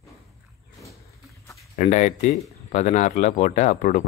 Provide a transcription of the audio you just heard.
2016 போட்ட அப்ரூவ்டு.